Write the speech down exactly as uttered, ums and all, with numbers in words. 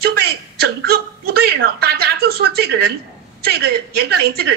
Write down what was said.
就被整个部队上大家就说这个人，这个严歌苓这个人。